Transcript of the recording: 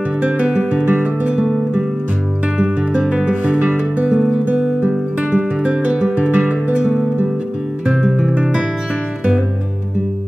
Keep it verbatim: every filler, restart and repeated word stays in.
(no speech)